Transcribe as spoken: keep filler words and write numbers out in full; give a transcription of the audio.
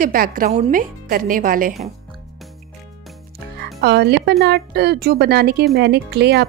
Background में करने वाले हैं। लिपन आर्ट जो बनाने के मैंने क्ले आप।